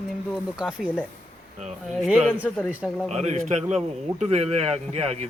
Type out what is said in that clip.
ನಿಮ್ಮದು ಒಂದು ಕಾಫಿ ಎಲೆ ಹೇಗೆ ಅನ್ಸುತ್ತೆ ಇಷ್ಟಾಗಲ? ಆದರೆ ಇಷ್ಟಾಗಲ ಊಟದ ಎಲೆ ಹಂಗೆ ಆಗಿದೆ.